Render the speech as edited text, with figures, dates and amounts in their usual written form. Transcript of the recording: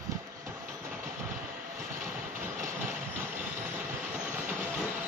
(no speech)